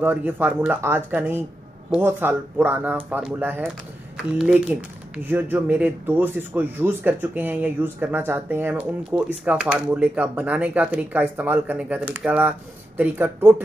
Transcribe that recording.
और ये फार्मूला आज का नहीं, बहुत साल पुराना फार्मूला है, लेकिन ये जो मेरे दोस्त इसको यूज़ कर चुके हैं या यूज़ करना चाहते हैं, मैं उनको इसका फार्मूले का बनाने का तरीका, इस्तेमाल करने का तरीका टोटली।